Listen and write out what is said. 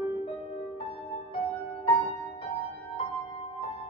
(no speech)